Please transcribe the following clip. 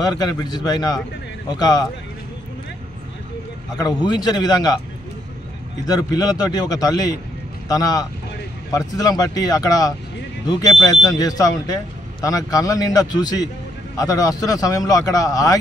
Godavarikhani bridge పైన అక్కడ ఊహించని విధంగా ఇద్దరు పిల్లలతోటి ఒక తల్లి తన పరిస్థితులను బట్టి అక్కడ దూకే ప్రయత్నం చేస్తూ ఉంటే తన కళ్ళ నిండా చూసి అతడు వస్తున్న సమయంలో అక్కడ ఆగి.